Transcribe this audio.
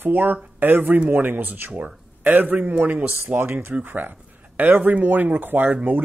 Before, every morning was a chore. Every morning was slogging through crap. Every morning required motivation.